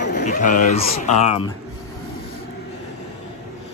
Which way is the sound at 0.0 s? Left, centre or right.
Left.